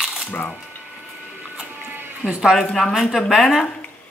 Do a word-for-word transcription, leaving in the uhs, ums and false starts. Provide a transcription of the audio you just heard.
Bravo. Di stare finalmente bene.